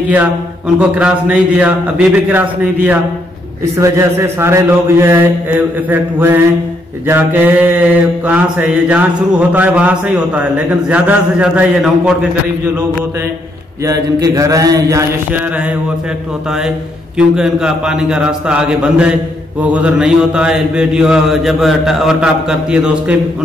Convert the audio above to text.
किया, उनको क्रॉस नहीं दिया, अभी भी क्रॉस नहीं दिया। इस वजह से सारे लोग ये इफेक्ट हुए हैं। जाके कहाँ से ये जहाँ शुरू होता है वहाँ से ही होता है, लेकिन ज़्यादा से ज़्यादा ये नौकोट के करीब जो लोग होते हैं या जिनके घर हैं या जो शहर है वो इफेक्ट होता है, क्योंकि इनका पानी का रास्ता आगे बंद है, वो गुजर नहीं होता है। LBDO जब ओवरटॉप करती है तो उसके।